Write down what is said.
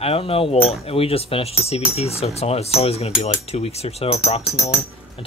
I don't know, well, we just finished the CBT, so it's always going to be like 2 weeks or so approximately.